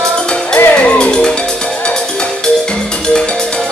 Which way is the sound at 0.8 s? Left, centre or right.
Left.